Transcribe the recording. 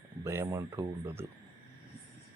భయం అంటూ ఉండదు.